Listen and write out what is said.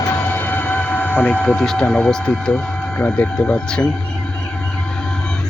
অনেক প্রতিষ্ঠান অবস্থিত, আপনারা দেখতে পাচ্ছেন।